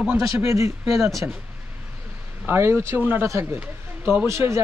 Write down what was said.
50-এ পেয়ে যাচ্ছেন। আর এই হচ্ছে ওড়নাটা থাকবে। তো অবশ্যই।